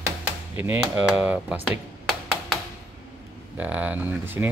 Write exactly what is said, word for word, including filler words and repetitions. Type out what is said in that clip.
Ini eh, plastik. Dan di sini.